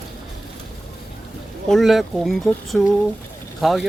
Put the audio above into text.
원래 공고추 가격.